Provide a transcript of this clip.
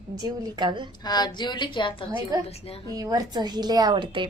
जेवली का ग? हा, जेवली की आता. होय ग? बसले. ही वरच ही लय आवडते.